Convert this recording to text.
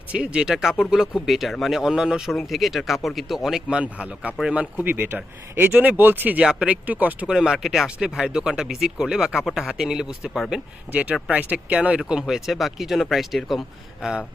যে এটার কাপড়গুলো খুব বেটার, মানে অন্যান্য শোরুম থেকে এটার কাপড় কিন্তু অনেক মান ভালো, কাপড়ের মান খুবই বেটার। এই জন্যই বলছি যে আপনারা একটু কষ্ট করে মার্কেটে আসলে ভাইয়ের দোকানটা ভিজিট করলে বা কাপড়টা হাতে নিলে বুঝতে পারবেন যে এটার প্রাইসটা কেন এরকম হয়েছে বা কী জন্য প্রাইসটা এরকম।